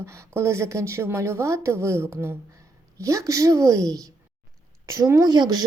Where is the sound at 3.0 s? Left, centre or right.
Right.